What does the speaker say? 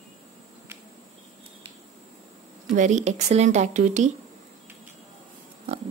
Very excellent activity.